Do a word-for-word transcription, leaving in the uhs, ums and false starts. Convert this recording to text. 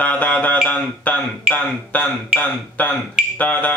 따다다단 딴 딴 딴 딴 딴 따다.